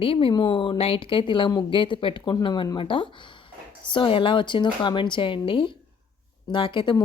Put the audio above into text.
మేము నైట్కి అయితే ఇలా ముగ్గు అయితే పెట్టుకుంటున్నాం అనమాట. సో ఎలా వచ్చిందో కామెంట్ చేయండి. నాకైతే.